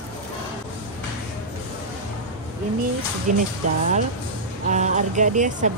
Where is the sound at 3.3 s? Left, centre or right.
Right.